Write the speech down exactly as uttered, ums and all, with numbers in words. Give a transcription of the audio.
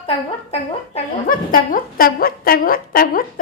What, what, what, what, what, what, what, what.